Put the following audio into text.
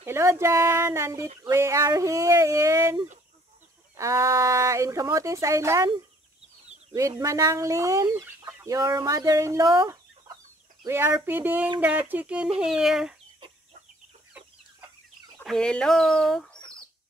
Hello, John. And we are here in Camotes Island with Manang Lin, your mother-in-law. We are feeding the chicken here. Hello.